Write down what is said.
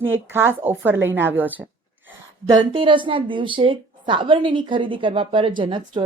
એક ખાસ ઓફર લઈને આવ્યો છે. ધનતેરસના દિવસે સાવરણીની ખરીદી કરવા પર જનક સ્ટોર.